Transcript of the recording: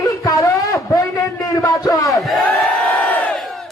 কারো বইনের নির্বাচন।